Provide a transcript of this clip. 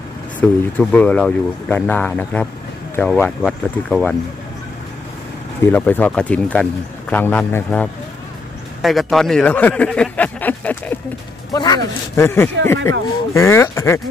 สื่อยูทูบเบอร์เราอยู่ด้านหน้านะครับเจ้าวัดวัดละทิกวัน ที่เราไปทอดกฐินกันครั้งนั้นนะครับ ไปกันตอนนี้แล้ว บ่ทัน เชื่อไหมบอก